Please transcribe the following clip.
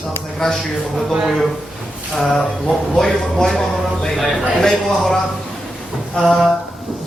З найкращою оглядовою Лоєва гора, Лейбова гора.